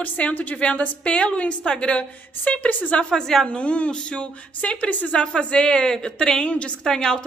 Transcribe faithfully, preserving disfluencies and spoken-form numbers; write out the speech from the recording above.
Por cento de vendas pelo Instagram, sem precisar fazer anúncio, sem precisar fazer trends que tá em alta.